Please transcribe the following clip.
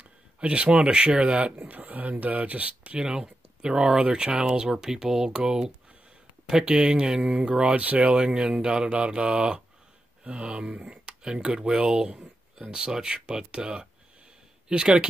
I just wanted to share that, and just, you know, there are other channels where people go picking and garage sailing and da da da da da, and Goodwill and such, but you just got to keep.